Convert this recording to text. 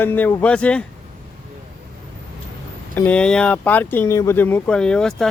ને ઊભા છે અને અહીંયા પાર્કિંગ ને બધું મૂકવાની વ્યવસ્થા.